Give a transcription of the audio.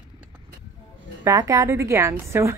Back at it again. So